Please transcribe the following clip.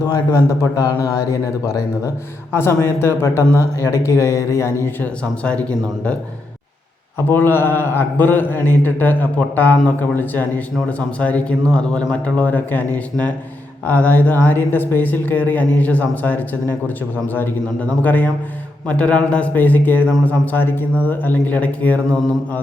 അതുമായിട്ട് ബന്ധപ്പെട്ടാണ് ആര്യൻ അത് പറയുന്നത്. ആ സമയത്ത് പെട്ടെന്ന് ഇടയ്ക്ക് കയറി അനീഷ് സംസാരിക്കുന്നുണ്ട്. അപ്പോൾ അക്ബർ എണീറ്റിട്ട് പൊട്ട എന്നൊക്കെ വിളിച്ച് അനീഷിനോട് സംസാരിക്കുന്നു. അതുപോലെ മറ്റുള്ളവരൊക്കെ അനീഷിനെ, അതായത് ആര്യന്റെ സ്പേസിൽ കയറി അനീഷ് സംസാരിച്ചതിനെക്കുറിച്ച് സംസാരിക്കുന്നുണ്ട്. നമുക്കറിയാം, മറ്റൊരാളുടെ സ്പേസിൽ കയറി നമ്മൾ സംസാരിക്കുന്നത് അല്ലെങ്കിൽ ഇടയ്ക്ക് കയറുന്നതൊന്നും.